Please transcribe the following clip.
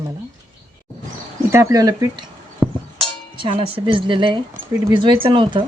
मला इथं आपल्याला पीठ छान असं भिजलेलं आहे. पीठ भिजवायचं नव्हतं.